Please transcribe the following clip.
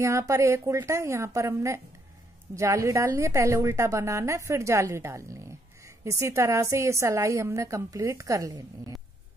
यहाँ पर एक उल्टा, यहाँ पर हमने जाली डालनी है, पहले उल्टा बनाना है फिर जाली डालनी है। इसी तरह से ये सिलाई हमने कंप्लीट कर लेनी है।